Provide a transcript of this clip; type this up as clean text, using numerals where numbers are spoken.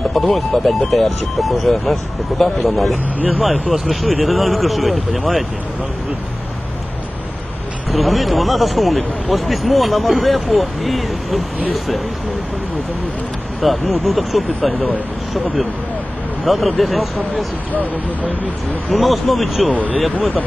Подгонит тут опять БТРчик, так уже, знаешь, куда надо. Не знаю, хто вас кришує, я не знаю, ви кришуєте, понимаете? Розумієте, вона засновник. Ось письмо на Мазепу і все. Так, ну так що питання давайте? Що потрібно? Завтра в 10. Завтра в 10 вы должны появиться. Ну на основі чого? Я повинен там.